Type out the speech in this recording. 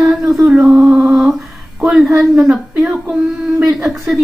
نزلا. قل هل ننبئكم بالأخسرين.